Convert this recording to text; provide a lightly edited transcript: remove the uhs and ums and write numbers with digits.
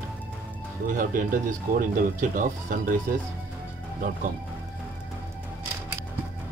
So you have to enter this code in the website of sunrisers.com.